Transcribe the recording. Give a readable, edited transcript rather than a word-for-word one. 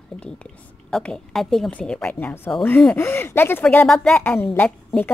Adidas. Okay, I think I'm saying it right now, so let's just forget about that and let's make